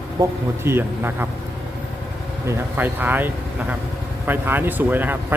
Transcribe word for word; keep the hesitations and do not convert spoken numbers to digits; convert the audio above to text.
บล็อกหัวเทียนนะครับ นี่ครับไฟท้ายนะครับ ไฟท้ายนี่สวยนะครับไฟ